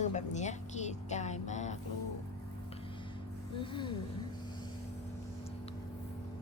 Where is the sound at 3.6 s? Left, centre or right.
Centre.